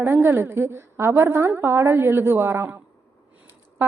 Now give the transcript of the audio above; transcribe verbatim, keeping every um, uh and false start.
படங்களுக்கு அவர்தான் பாடல் எழுதுவாராம்.